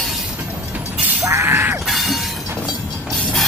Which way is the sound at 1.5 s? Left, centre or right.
Right.